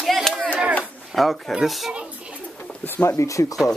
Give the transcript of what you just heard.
Yes, sir. Okay, this might be too close.